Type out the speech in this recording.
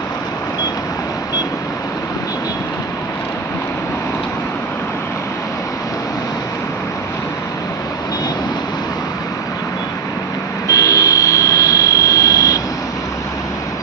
(no speech)